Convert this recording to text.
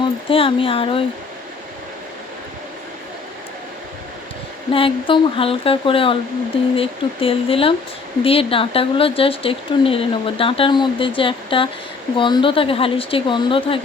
মধ্যে আমি আরও না একদম হালকা করে অল্প দিয়ে একটু তেল দিলাম, দিয়ে ডাঁটাগুলো জাস্ট একটু নেড়ে নেবো। ডাঁটার মধ্যে যে একটা গন্ধ থাকে, হালিশটি গন্ধ থাকে।